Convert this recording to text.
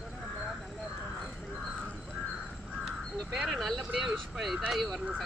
உங்க பேரை நல்லபடியா விஷ் பண்ணி இதாகி வரணும்.